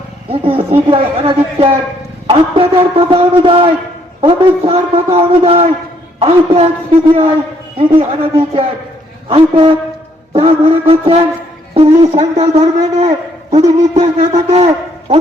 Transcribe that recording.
ED CBI হানা দিচ্ছেন। আপনাদের কথা অনুযায়ী, অমিত শাহর কথা অনুযায়ী আইপ্যাক, সিবিআই, ইডি হানা দিয়েছেন। আইপ্যাক যা মনে করছেন, দিল্লি সেন্ট্রাল গভর্নমেন্টে যদি নির্দেশ না থাকে।